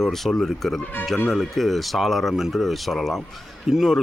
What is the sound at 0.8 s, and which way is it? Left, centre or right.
Speech, left.